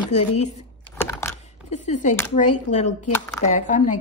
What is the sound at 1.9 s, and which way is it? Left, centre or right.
Speech, left.